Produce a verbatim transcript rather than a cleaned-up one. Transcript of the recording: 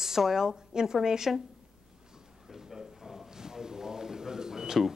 Soil information? Two.